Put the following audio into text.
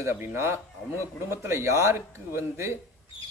அப்படின்னா அவங்க குடும்பத்தில் யாருக்கு வந்து